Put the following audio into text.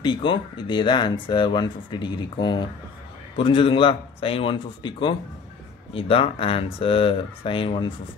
ஃபிஃப்டிக்கும் இதே தான் ஆன்சர். 150 டிகிரிக்கும் புரிஞ்சுதுங்களா? சைன் 150க்கும் இதுதான் ஆன்சர், சைன் 150.